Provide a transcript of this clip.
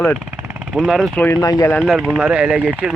Bunların soyundan gelenler bunları ele geçirmedi.